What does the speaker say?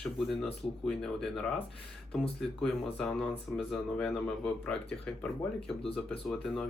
Ще буде на слуху і не один раз. Тому слідкуємо за анонсами, за новинами в проєкті Hyperbolic. Я буду записувати нові.